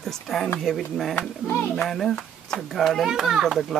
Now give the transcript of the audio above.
The Stan Hewitt Manor. It's a garden under the glass.